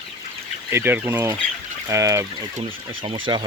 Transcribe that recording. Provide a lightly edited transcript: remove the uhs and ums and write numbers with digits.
এটার কোনো সমস্যা হয়।